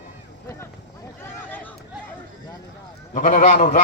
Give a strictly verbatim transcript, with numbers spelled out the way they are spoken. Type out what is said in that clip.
Nokana rano.